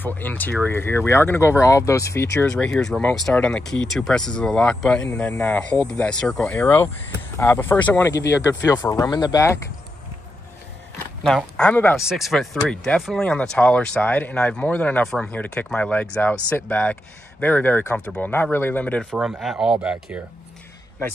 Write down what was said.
Interior here. We are going to go over all of those features. Right here is remote start on the key, two presses of the lock button, and then hold of that circle arrow. But first I want to give you a good feel for room in the back. Now, I'm about 6'3", definitely on the taller side, and I have more than enough room here to kick my legs out, sit back, very, very comfortable. Not really limited for room at all back here. Nice.